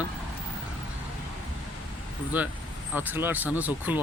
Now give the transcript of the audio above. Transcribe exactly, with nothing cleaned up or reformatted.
Burada hatırlarsanız okul.